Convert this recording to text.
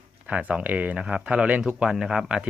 ถ่าน 2A นะครับ ถ้าเราเล่นทุกวันนะครับอาทิตย์